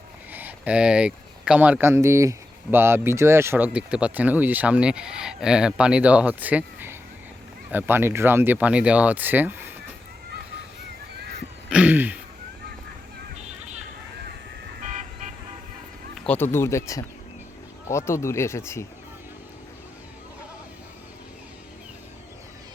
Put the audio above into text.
কামারকান্দি বা বিজয়া সড়ক দেখতে পাচ্ছেন। ওই যে সামনে পানি দেওয়া হচ্ছে, পানির ড্রাম দিয়ে পানি দেওয়া হচ্ছে। কত দূর দেখছেন, কত দূরে এসেছি।